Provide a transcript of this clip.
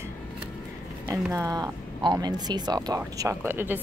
And the almond sea salt dark chocolate. It is